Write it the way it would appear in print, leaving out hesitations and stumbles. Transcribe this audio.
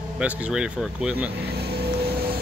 Basically ready for equipment.